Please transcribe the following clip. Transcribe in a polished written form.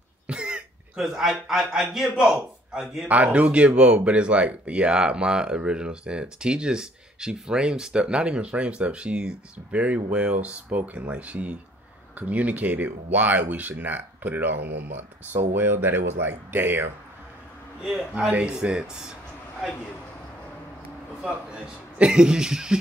Cause I get both. I get both. I do get both, but it's like, yeah, my original stance. T just, she frames stuff, not even frame stuff. She's very well spoken. Like, she communicated why we should not put it all in 1 month so well that it was like, damn. Yeah, you make sense. I get it. But fuck that shit.